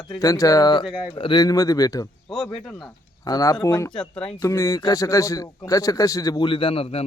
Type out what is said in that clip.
त्यांच्या रेंजमध्ये भेटल. हो, भेटल ना. आणि आपण 75, 80. तुम्ही कशा कशाची बोली देणार त्यांना?